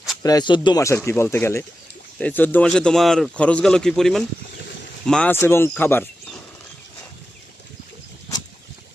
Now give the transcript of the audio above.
প্রায় 14 মাস আর কি বলতে গেলে। এই 14 মাসে তোমার খরচ গেল কি পরিমাণ মাছ এবং খাবার?